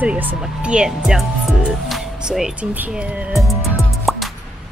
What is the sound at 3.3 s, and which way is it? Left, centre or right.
Music, centre.